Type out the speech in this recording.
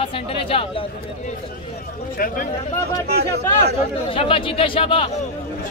Centre है जा। शाबाश जीते शाबाश।